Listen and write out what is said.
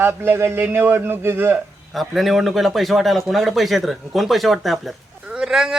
आपल्याकडले निवडणुकीचं. आपल्या निवडणुकीला पैसे वाटायला कोणाकडे पैसे आहेत रे? कोण पैसे वाटतंय आपल्यात? रंग.